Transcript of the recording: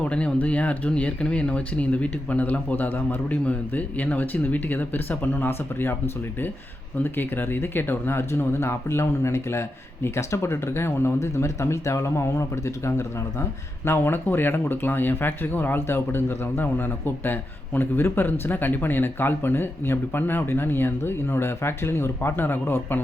உடனே வந்து ஏன் அர்ஜுன் ஏற்கனவே என்னை வச்சு நீ இந்த வீட்டுக்கு பண்ணதெல்லாம் போதாதா, மறுபடியும் வந்து என்னை வச்சு இந்த வீட்டுக்கு எதாவது பெருசாக பண்ணணும்னு ஆசைப்படுறியா அப்படின்னு சொல்லிட்டு வந்து கேட்குறாரு. இதை கேட்ட உடனே அர்ஜுன் வந்து நான் அப்படிலாம் ஒன்றும் நினைக்கல, நீ கஷ்டப்பட்டுட்டு இருக்க, உன்னை வந்து இந்த மாதிரி தமிழ் தேவையில்லாமல் அவமானப்படுத்திட்டு இருக்காங்கிறதுனால தான் நான் உனக்கும் ஒரு இடம் கொடுக்கலாம், என் ஃபேக்ட்ரிக்கும் ஒரு ஆள் தேவைப்படுங்கிறதுனால தான் உன்னை நான் கூப்பிட்டேன். உனக்கு விருப்பம் இருந்துச்சுன்னா கண்டிப்பாக நீ எனக்கு கால் பண்ணு, நீ அப்படி பண்ண அப்படின்னா நீ வந்து என்னோட ஃபேக்ட்ரியில் நீ ஒரு பார்ட்னராக கூட ஒர்க் பண்ணலாம்.